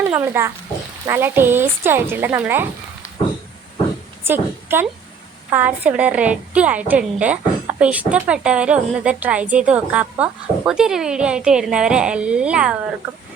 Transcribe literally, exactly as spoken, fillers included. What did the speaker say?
നമ്മളിതാ നല്ല ടേസ്റ്റി ആയിട്ടുള്ള നമ്മളെ ചിക്കൻ പാർട്സ് ഇവിടെ റെഡി ആയിട്ടുണ്ട്. അപ്പോൾ ഇഷ്ടപ്പെട്ടവർ ഒന്നിത് ട്രൈ ചെയ്ത് നോക്കുക. അപ്പോൾ പുതിയൊരു വീഡിയോ ആയിട്ട് വരുന്നവരെ എല്ലാവർക്കും.